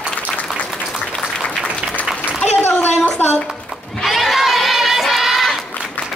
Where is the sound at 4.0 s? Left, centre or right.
Centre.